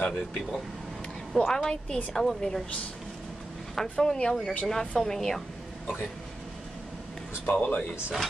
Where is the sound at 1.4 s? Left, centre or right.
Centre.